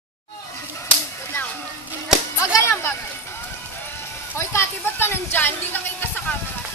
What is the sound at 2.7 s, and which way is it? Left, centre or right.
Speech, left.